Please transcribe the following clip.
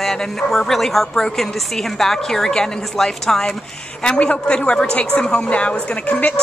And we're really heartbroken to see him back here again in his lifetime. And we hope that whoever takes him home now is going to commit.